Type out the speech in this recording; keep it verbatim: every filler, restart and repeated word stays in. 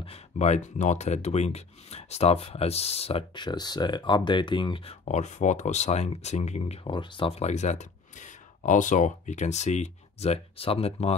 by not uh, doing stuff as such as uh, updating or photo syncing or stuff like that. Also, we can see the subnet mask.